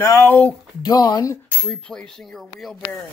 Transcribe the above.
Now done replacing your wheel bearing.